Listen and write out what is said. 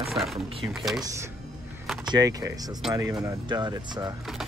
That's not from Q case. J case. It's not even a dud. It's a